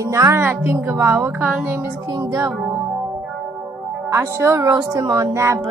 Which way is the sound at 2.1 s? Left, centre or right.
Right.